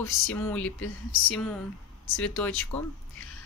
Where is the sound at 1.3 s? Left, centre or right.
Centre.